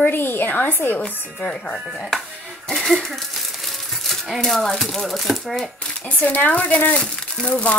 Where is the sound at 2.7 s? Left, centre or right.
Centre.